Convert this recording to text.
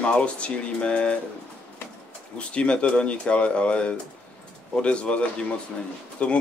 Málo střílíme, hustíme to do nich, ale odezva zatím moc není. K tomu